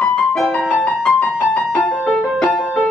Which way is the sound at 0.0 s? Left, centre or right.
Centre.